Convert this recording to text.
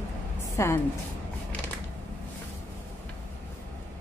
Sand.